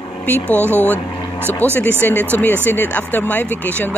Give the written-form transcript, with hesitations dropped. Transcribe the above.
People who would supposedly send it to me, send it after my vacation.